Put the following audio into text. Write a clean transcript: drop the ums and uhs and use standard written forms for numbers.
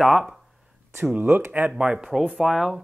Stop to look at my profile.